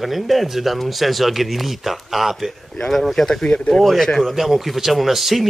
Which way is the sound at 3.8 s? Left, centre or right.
Centre.